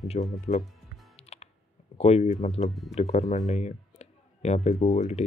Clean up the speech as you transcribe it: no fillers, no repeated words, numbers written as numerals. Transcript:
जो मतलब कोई भी मतलब रिक्वायरमेंट नहीं है। यहाँ पे गूगल।